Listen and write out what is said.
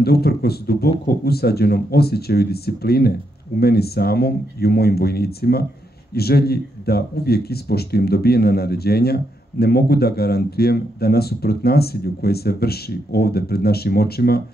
Da uprkos duboko usađenom osjećaju discipline u meni samom i u mojim vojnicima i želji da uvijek ispoštujem dobijena naređenja, ne mogu da garantujem da nasuprot nasilju koje se vrši ovde pred našim očima.